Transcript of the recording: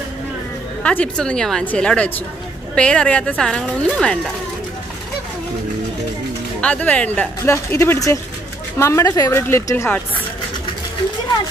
ആ ചിപ്സ് ഒന്നും ഞാൻ വാങ്ങിച്ചില്ല, അവിടെ വെച്ചു. പേരറിയാത്ത സാധനങ്ങളൊന്നും വേണ്ട, അത് വേണ്ട. ഇതാ ഇത് പിടിച്ച്, മമ്മയുടെ favourite little hearts.